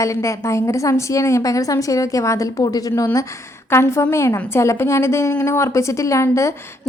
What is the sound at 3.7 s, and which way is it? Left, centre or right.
A woman's voice, left.